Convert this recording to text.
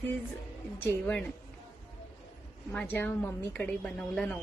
जेवण माझ्या मम्मीकडे बनवलं नव्हतं.